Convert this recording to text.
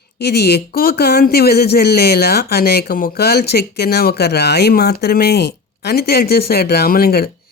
ఇది ఎక్కువ కాంతి వెదజల్లేలా అనేక ముఖాలు చెక్కిన ఒక రాయి మాత్రమే అని తేల్చేశాడు రామలింగడు.